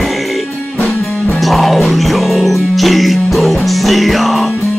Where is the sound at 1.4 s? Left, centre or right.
Centre.